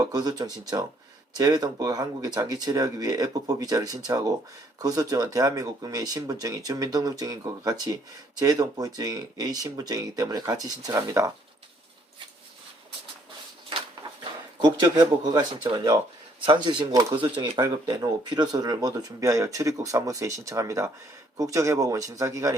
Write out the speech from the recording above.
거소증 신청. 재외동포가 한국에 장기 체류하기 위해 F4 비자를 신청하고 거소증은 대한민국 국민의 신분증이 주민등록증인 것과 같이 재외동포증의 신분증이기 때문에 같이 신청합니다. 국적회복 허가 신청은요. 상실신고와 거소증이 발급된 후 필요서류를 모두 준비하여 출입국 사무소에 신청합니다. 국적회복은 심사기간이